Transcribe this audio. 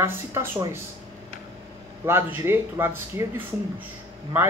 Citações. Lado direito, lado esquerdo e fundos. Mais